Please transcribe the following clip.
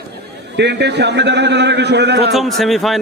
টেন্টের সামনে যারা আছে তারা একটু সরে দাঁড়াও। প্রথম সেমিফাইনাল।